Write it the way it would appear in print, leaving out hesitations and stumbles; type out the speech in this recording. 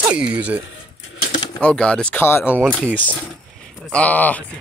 How you use it. Oh god, it's caught on one piece.